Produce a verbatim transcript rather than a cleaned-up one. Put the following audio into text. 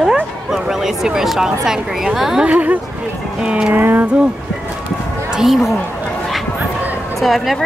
The really super strong sangria. And oh, table. So I've never